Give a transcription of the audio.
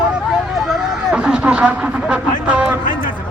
বিশিষ্ট সাংস্কৃতিক ব্যক্তিত্ব।